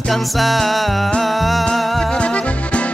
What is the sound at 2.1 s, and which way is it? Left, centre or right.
Music, left.